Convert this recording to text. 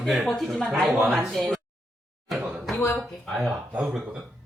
그대로 버티지만 나이 먹으면 안 돼. 이거 해볼게. 아야. 나도 그랬거든.